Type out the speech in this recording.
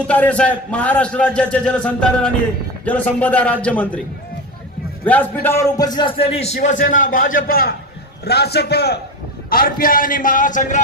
सुतारे साहेब, महाराष्ट्र राज्याचे जलसंधारण आणि जलसंपदा राज्यमंत्री, व्यासपीठावर उपस्थित असलेली शिवसेना, भाजपा, रासप, RPI आणि महासंग्राम.